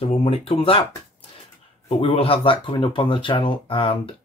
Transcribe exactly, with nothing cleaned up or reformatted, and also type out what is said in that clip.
One when it comes out. But we will have that coming up on the channel, and